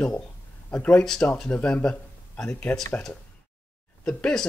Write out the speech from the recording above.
All, a great start to November, and it gets better. The business.